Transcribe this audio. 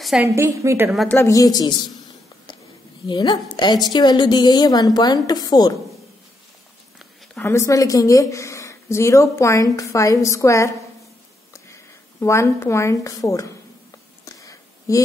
Centimetre, मतलब ये चीज ये ना, h की वैल्यू दी गई है 1.4, तो हम इसमें लिखेंगे 0.5 स्क्वायर 1.4। ये।